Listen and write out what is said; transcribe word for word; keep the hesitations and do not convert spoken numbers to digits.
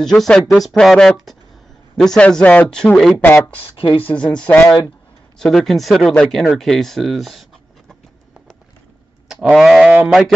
Just like this product, this has uh, two eight box cases inside, so they're considered like inner cases. Uh, Mike.